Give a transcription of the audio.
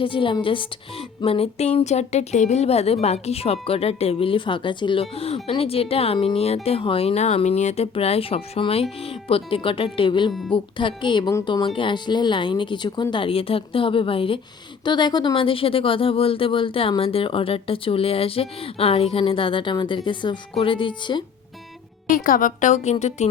এসেছিলাম, জাস্ট মানে 3-4টে টেবিল বাদে বাকি সব কটা টেবিলই ফাঁকা ছিল। মানে যেটা আমিনিয়াতে হয় না, আমিনিয়াতে প্রায় সবসময় প্রত্যেক কটা টেবিল বুক থাকে এবং তোমাকে আসলে লাইনে কিছুক্ষণ দাঁড়িয়ে থাকতে হবে বাইরে। তো দেখো, তোমাদের সাথে কথা বলতে বলতে আমাদের অর্ডারটা চলে আসে, আর এখানে দাদাটা আমাদেরকে সার্ভ করে দিচ্ছে। এই কাবাবটাও কিন্তু 3।